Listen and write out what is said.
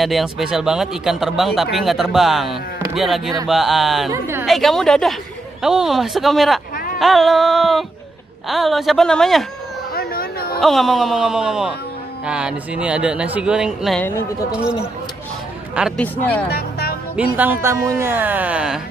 Ada yang spesial banget, ikan terbang tapi nggak terbang. Dia lagi rebahan. Eh, kamu dadah. Kamu mau masuk kamera. Halo. Halo, siapa namanya? Oh, no, no. Oh, nggak mau, nggak mau, nggak mau, nggak mau. Nah, di sini ada nasi goreng. Nah, ini kita tunggu nih. Artisnya. Bintang tamu. Bintang tamunya.